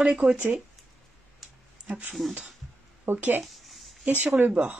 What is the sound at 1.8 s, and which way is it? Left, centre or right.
Speech, right.